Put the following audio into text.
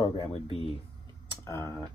Program would be.